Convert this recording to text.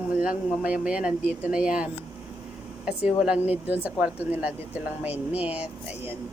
Mo lang mamaya-maya nandito na yan. Kasi walang net doon sa kwarto nila. Dito lang may net. Ayan.